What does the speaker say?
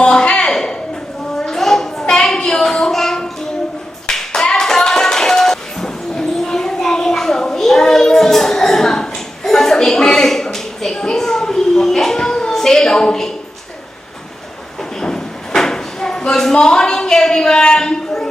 Help. Thank you. Thank you. That's all of you. Take this. Okay. Say loudly. Good morning, everyone.